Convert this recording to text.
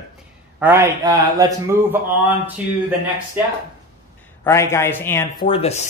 All right, let's move on to the next step. All right, guys, and for the